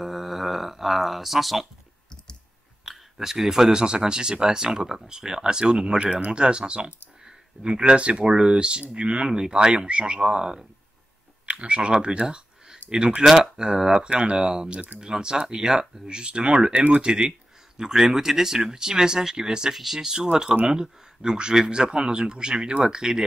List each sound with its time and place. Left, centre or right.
0.0 s speech: centre
3.2 s speech: centre; by 10.2 s right
10.2 s speech: right
11.4 s speech: right
13.7 s speech: centre
14.0 s speech: right
14.3 s speech: right
19.7 s speech: centre
20.0 s speech: right